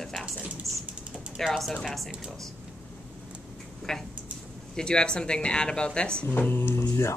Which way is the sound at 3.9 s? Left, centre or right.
Centre.